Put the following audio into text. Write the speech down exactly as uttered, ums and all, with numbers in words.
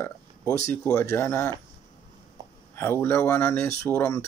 Usiku wa jana haula wana ne sura.